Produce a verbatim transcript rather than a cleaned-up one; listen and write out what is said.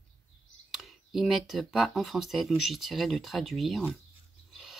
Ils mettent pas en français, donc j'essaierai de traduire.